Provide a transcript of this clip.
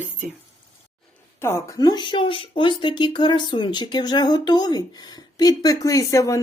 Так, ну що ж, ось такі красунчики вже готові. Підпеклися вони.